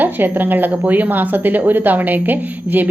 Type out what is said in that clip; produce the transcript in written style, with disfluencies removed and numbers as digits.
ക്ഷേത്രങ്ങളിലൊക്കെ പോയി മാസത്തിൽ ഒരു തവണയൊക്കെ.